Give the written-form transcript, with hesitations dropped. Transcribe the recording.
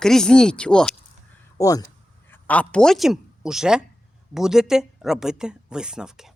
Різніть, о, он. А потім уже будете робити висновки.